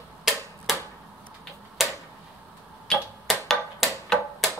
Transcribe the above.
(no speech)